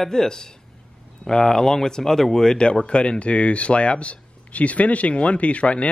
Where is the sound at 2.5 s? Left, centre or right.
Left.